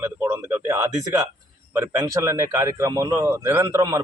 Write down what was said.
మీద కూడా ఉంది. కాబట్టి ఆ దిశగా మరి పెన్షన్లు అనే కార్యక్రమంలో నిరంతరం మన.